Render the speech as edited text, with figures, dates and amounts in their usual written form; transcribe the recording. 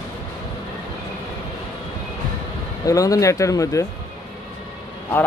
এগুলো কিন্তু নেটের মধ্যে। আর